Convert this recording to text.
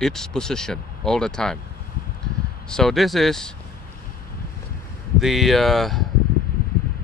Its position all the time. So this is the